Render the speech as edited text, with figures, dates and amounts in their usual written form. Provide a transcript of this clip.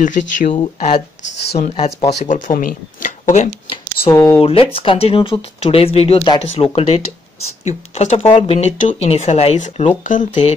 Reach you as soon as possible for me. Okay, so let's continue to today's video, that is LocalDate. First of all, we need to initialize LocalDate.